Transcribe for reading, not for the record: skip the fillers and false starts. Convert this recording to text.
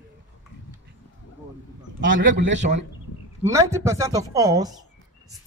And regulation, 90% of us.